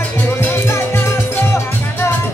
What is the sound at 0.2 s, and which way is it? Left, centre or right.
Music, left.